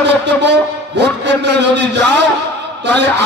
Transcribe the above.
বক্তব্য, ভোট কেন্দ্রে যদি যাও তাহলে।